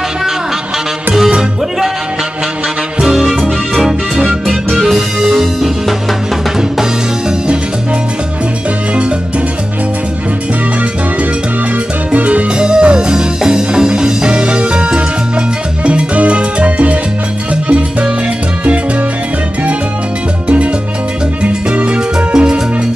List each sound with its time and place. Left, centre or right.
3.2 s music: centre
6.8 s music: centre
12.1 s music: right
12.5 s music: right
17.6 s salsa music: right
20.4 s music: right